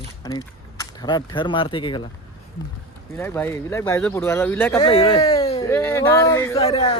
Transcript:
आणि ठराठर मारते की गेला. विनायक भाई, विनायक भाईचा फोटो आला. विनायक आपला हिरो.